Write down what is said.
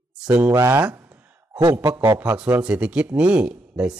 ເຊິ່ງວ່າໂຄງປະກອບພາກສ່ວນເສດຖະກິດນີ້ໄດ້